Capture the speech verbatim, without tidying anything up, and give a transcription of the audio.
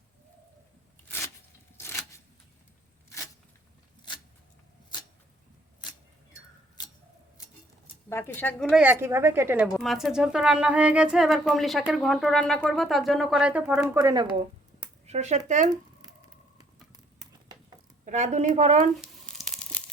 বাকি শাকগুলো একইভাবে কেটে নেব। মাছের ঝোল তো রান্না হয়ে গেছে, এবার কমলি শাকের ঘন্ট রান্না করব। তার জন্য কড়াইতে ফোড়ন করে নেব। সর্ষের তেল, রাঁধুনি ফোড়ন।